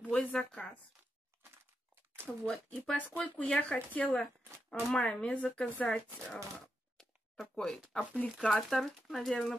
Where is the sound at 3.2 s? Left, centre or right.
Left.